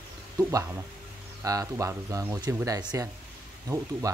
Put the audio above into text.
Tụ bảo mà. Tụ bảo được ngồi trên một cái đài sen, hộ tụ bảo.